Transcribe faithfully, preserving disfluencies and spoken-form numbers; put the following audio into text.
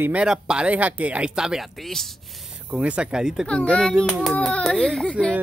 Primera pareja que ahí está Beatriz, con esa carita, con, con ganas de meterse.